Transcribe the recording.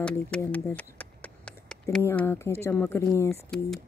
जाली के अंदर इतनी आंखें चमक रही हैं इसकी।